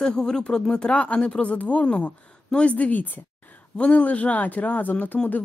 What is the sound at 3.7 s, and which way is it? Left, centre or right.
Speech, left.